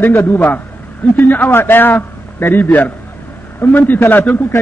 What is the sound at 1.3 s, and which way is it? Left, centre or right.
A man's voice, left.